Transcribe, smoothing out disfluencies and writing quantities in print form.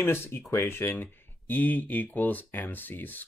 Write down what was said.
Famous equation, E equals mc.